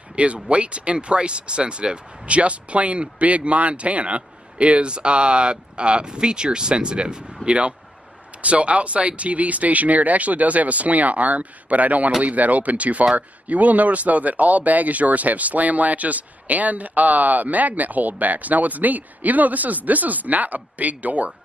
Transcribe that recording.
is weight and price sensitive. Just plain big Montana is feature sensitive, you know? So outside TV station here, it actually does have a swing out arm, but I don't want to leave that open too far. You will notice though that all baggage doors have slam latches and magnet holdbacks. Now what's neat, even though this is not a big door.